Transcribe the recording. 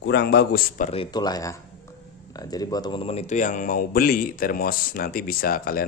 kurang bagus seperti itulah ya. Nah, jadi buat teman-teman itu yang mau beli termos nanti bisa kalian